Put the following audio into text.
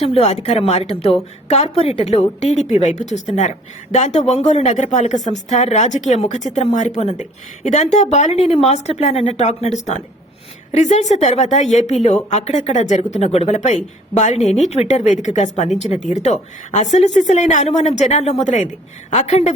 రాష్ట్రంలో అధికారం మారటంతో కార్పొరేటర్లు టీడీపీ వైపు చూస్తున్నారు. దాంతో ఒంగోలు నగరపాలక సంస్థ రాజకీయ ముఖచిత్రం మారిపోనుంది. ఇదంతా బాలినేని మాస్టర్ ప్లాన్ అన్న టాక్ నడుస్తోంది. రిజల్ట్స్ తర్వాత ఏపీలో అక్కడక్కడా జరుగుతున్న గొడవలపై బాలినేని ట్విట్టర్ వేదికగా స్పందించిన తీరుతో అసలు సిసలైన అనుమానం జనాల్లో మొదలైంది. అఖండ.